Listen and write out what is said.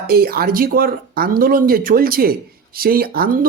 এই আরজিকর আন্দোলন যে চলছে, সেই আন্দোলন।